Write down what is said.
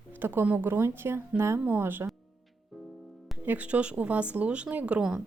В такому ґрунті не може. Якщо ж у вас лужний ґрунт,